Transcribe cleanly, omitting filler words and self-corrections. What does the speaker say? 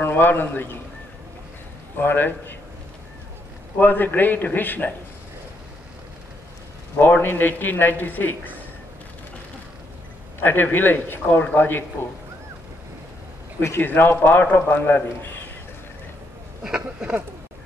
Pranavanandaji Maharaj was a great visionary. Born in 1896 at a village called Bajitpur, which is now part of Bangladesh.